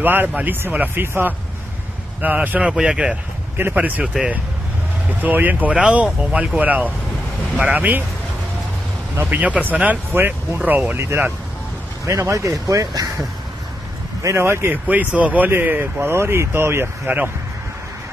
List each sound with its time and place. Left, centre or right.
0.0 s speech: right
2.2 s speech: right
2.7 s speech: centre
3.5 s speech: right
5.2 s speech: right
9.1 s speech: right
9.4 s speech: right
10.1 s speech: right
10.6 s speech: right
11.0 s speech: right
14.2 s speech: right
14.7 s speech: right